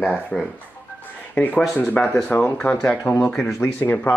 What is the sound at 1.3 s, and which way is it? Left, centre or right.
Speech, left.